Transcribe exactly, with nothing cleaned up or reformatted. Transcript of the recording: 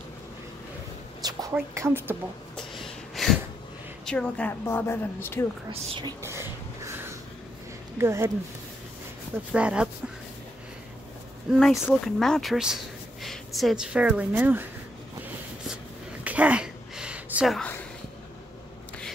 It's quite comfortable. You're looking at Bob Evans too across the street. Go ahead and lift that up. Nice looking mattress. I'd say it's fairly new. Okay, so.